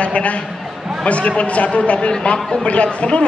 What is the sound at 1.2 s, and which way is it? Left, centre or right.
A man's voice, left.